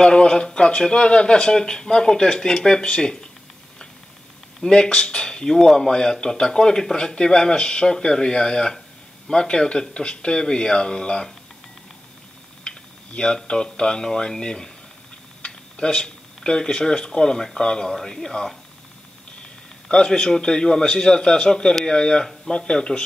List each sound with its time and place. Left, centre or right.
0.0 s speech: centre
4.6 s speech: centre
12.6 s speech: centre
19.9 s speech: centre